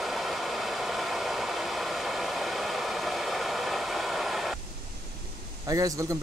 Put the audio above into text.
Hi guys, welcome.